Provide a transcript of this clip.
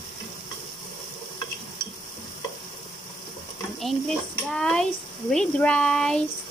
In English guys, red rice.